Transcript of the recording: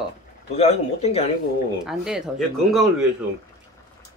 그게 아니고 못된 게 아니고. 안 돼, 더 주면. 얘 건강을 위해서.